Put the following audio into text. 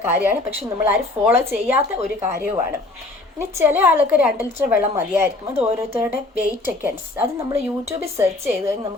കാര്യമാണ്. പക്ഷെ നമ്മളാരും ഫോളോ ചെയ്യാത്ത ഒരു കാര്യവുമാണ്. ഇനി ചില ആൾക്ക് 2 ലിറ്റർ വെള്ളം മതിയായിരിക്കും. അത് ഓരോരുത്തരുടെ വെയിറ്റ് ഒക്കെ അനുസരിച്ച്. അത് നമ്മൾ യൂട്യൂബിൽ സെർച്ച് ചെയ്ത് കഴിഞ്ഞാൽ നമുക്ക്.